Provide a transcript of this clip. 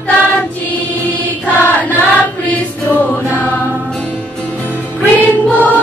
Tanti ka·na Kristona. Kringbo.